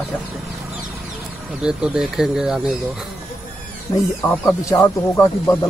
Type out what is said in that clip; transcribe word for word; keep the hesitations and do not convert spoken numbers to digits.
चाहते हैं? अभी तो देखेंगे, आने दो। नहीं, आपका विचार तो होगा कि बदल।